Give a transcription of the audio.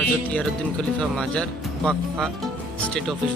হযরত ইয়ারউদ্দিন খলিফা মাজার, ওয়াকফা state office.